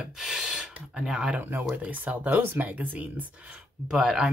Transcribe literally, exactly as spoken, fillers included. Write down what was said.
Now, I don't know where they sell those magazines, but I